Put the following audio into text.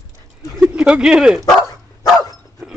Go get it.